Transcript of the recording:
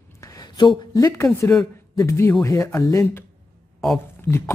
So let's consider that we have here a length of the